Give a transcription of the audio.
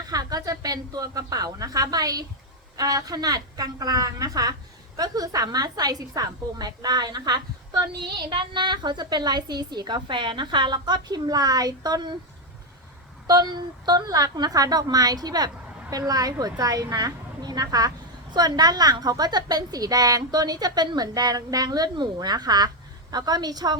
นะคะก็จะเป็นตัวกระเป๋านะคะ ใบ ขนาดกลางๆนะคะ ก็คือสามารถใส่ 13 Pro Max ได้นะคะ ตัวนี้ด้านหน้าเขาจะเป็นลายซีสีกาแฟนะคะ แล้วก็พิมพ์ลายต้นรักนะคะ ดอกไม้ที่แบบเป็นลายหัวใจนะนี่นะคะ ส่วนด้านหลังเขาก็จะเป็นสีแดง ตัวนี้จะเป็นเหมือนแดงแดงเลือดหมูนะคะ แล้วก็มีช่อง